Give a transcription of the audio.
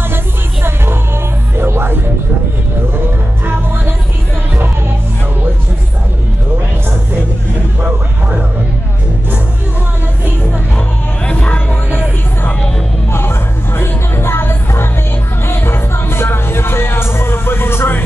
Wanna see some ass. Yeah, why you playing, girl? I wanna see some cash. So what you saying, girl? I said you broke. Hold up. You wanna see some ass? I wanna see some ass. Keep them dollars coming, and that's gonna make Shout out MK on the motherfucking track.